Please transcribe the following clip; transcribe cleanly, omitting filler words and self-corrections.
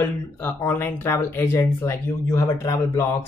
online travel agents, like you have a travel blog.